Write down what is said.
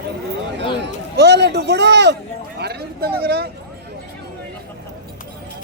ఓ laddu.